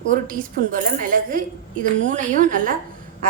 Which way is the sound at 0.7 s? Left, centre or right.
Right.